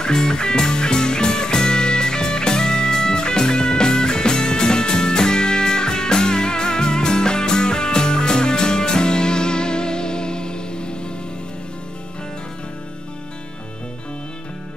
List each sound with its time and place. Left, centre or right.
0.0 s music: centre